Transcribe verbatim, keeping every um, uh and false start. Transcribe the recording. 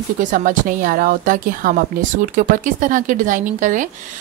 क्योंकि समझ नहीं आ रहा होता कि हम अपने सूट के ऊपर किस तरह की डिज़ाइनिंग करें।